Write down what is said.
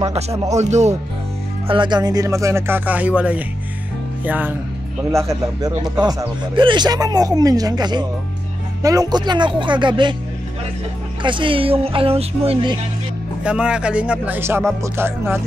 Mga kasama. Although, talagang hindi naman tayo nagkakahiwalay eh. Yan. Banglakad lang, pero magkakasama pa rin. Pero isama mo ako minsan kasi. Oo. Nalungkot lang ako kagabi. Kasi yung announce mo hindi. Kaya mga kalingap na isama po natin.